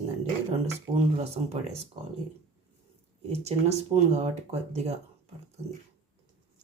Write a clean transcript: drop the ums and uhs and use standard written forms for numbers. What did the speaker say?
అండి. 2 స్పూన్లు రసం పొడి వేసుకోవాలి. ఇది చిన్న స్పూన్ కాబట్టి కొద్దిగా పడుతుంది.